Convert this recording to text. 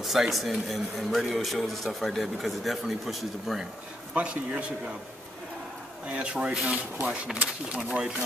Sites and radio shows and stuff like that, because it definitely pushes the brand. A bunch of years ago, I asked Roy Jones a question. This is when Roy Jones